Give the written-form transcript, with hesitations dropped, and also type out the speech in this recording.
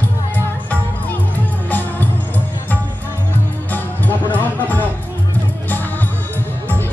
Kapuna hom, kapuna.